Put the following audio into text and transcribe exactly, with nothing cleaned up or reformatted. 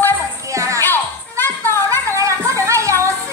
的物件啦。咱到咱两个人可能爱要。